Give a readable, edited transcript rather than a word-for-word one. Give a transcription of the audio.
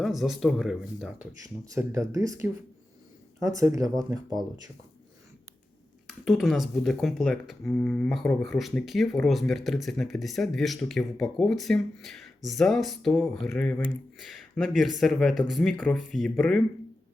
За 100 гривень, да, точно. Це для дисків, а це для ватних палочок. Тут у нас буде комплект махрових рушників, розмір 30 на 50, дві штуки в упаковці за 100 гривень. Набір серветок з мікрофібри.